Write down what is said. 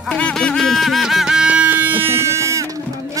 Универсиада. Эстафета огня.